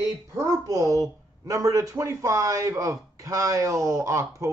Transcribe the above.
A purple number to 25 of Kyle Okposo.